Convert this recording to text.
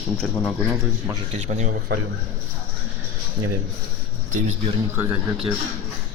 Czerwonoogonowy, może kiedyś będę miał w akwarium. Nie wiem, w tym zbiorniku widać wielkie.